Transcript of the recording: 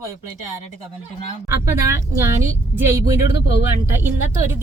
പോയപ്പോഴേറ്റ് ആരായിട്ട് comment. അപ്പൊ ദാ ഞാൻ ജയ്ബുവിന്റെ അടുത്ത് പോവാണ് ട്ടോ. ഇന്നത്തെ ഒരു.